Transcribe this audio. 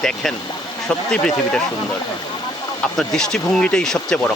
দেখেন, সত্যি পৃথিবীটা সুন্দর। আপনার দৃষ্টিভঙ্গিটাই সবচেয়ে বড়।